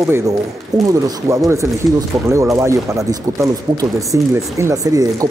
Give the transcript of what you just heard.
Escobedo, uno de los jugadores elegidos por Leo Lavalle para disputar los puntos de singles en la serie de Copa.